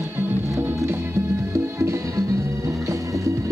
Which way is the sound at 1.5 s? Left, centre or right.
Right.